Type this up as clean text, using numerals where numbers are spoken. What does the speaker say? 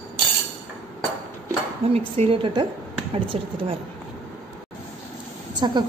ഇത് മിക്സിയിലിട്ടിട്ട് അടിച്ചെടുത്തിട്ട് വരാം. ചക്ക.